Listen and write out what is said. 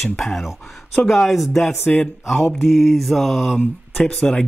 Panel. So guys, that's it. I hope these tips that I